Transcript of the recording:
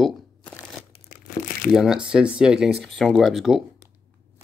Également celle-ci avec l'inscription Go Habs Go.